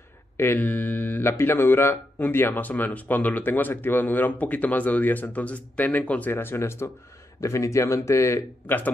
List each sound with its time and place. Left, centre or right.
0.6 s mantra: left
1.4 s speech: left
6.3 s speech: left
7.3 s a man's voice: left
8.6 s speech: left